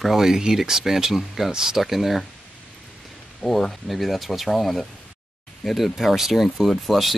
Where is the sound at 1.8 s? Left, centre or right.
Centre.